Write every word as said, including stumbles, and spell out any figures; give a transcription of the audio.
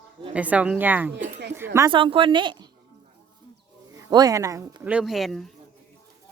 ได้สองอย่าง มาสองคนนี้ โอ้ยหั่นน่ะเริ่มเห็น